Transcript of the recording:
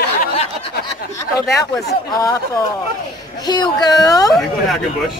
Oh, that was awful. Hugo. Hugo Hackenbush.